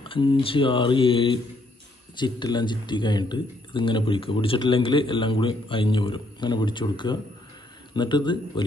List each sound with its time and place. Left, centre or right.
0.0 s speech: centre